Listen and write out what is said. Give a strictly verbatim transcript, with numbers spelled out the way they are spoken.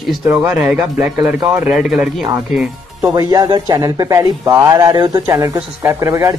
इस तरह का रहेगा, ब्लैक कलर का और रेड कलर की आंखें। तो भैया अगर चैनल पे पहली बार आ रहे हो तो चैनल को सब्सक्राइब करे बगैर।